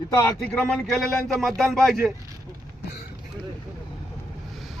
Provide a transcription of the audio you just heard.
इथं अतिक्रमण केलेल्यांचं मतदान पाहिजे.